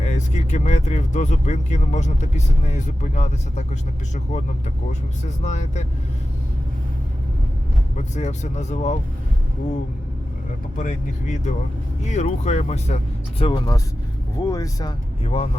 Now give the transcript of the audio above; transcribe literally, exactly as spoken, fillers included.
Е, Скільки метрів до зупинки не можна та після неї зупинятися, також на пішохідному, також ви все знаєте. Бо це я все називав у е, попередніх відео. І рухаємося. Це у нас вулиця Івана.